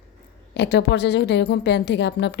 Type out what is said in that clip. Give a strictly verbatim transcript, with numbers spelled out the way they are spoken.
একটা পর্যায়ে যখন এরকম প্যান থেকে আপনা আপনি।